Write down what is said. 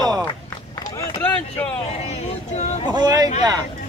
¡Rancho! Oiga.